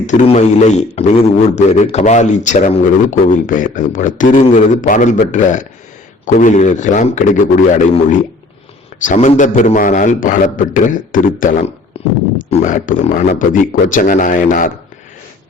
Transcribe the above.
திருமயிலை அப்படிங்கிறது ஊர் பேர், கபாலீச்சரம்ங்கிறது கோவில் பெயர். அது போல திருங்கிறது பாடல் பெற்ற கோவில்களுக்கெல்லாம் கிடைக்கக்கூடிய அடைமொழி. சம்பந்த பெருமானால் பாடப்பெற்ற திருத்தலம். அற்புதமான பதி. கோச்சங்க நாயனார்.